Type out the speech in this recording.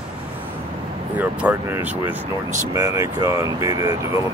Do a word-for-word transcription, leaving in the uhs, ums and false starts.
We are partners with Norton Symantec on beta development.